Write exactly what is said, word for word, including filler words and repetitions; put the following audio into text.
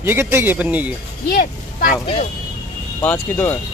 ये कितने की है पन्नी की? ये पाँच की दो। पाँच की दो है।